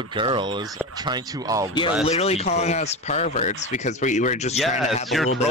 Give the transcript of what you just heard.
Girls trying to arrest You're literally people. Calling us perverts because we were just trying to have a little bit.